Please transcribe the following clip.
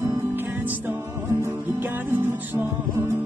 Can't stop, you gotta foot slog.